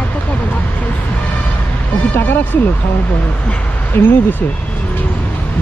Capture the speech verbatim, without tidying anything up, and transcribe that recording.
এত করে ভাত খাইছি। ও কি টাকা রাখছিল খাওয়ার পরে? এমনি দিছে?